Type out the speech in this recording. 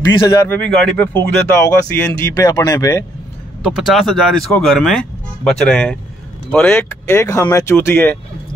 20,000 पे भी गाड़ी पे फूक देता होगा सीएनजी पे अपने पे, तो 50,000 इसको घर में बच रहे हैं। और एक हमें चूती है।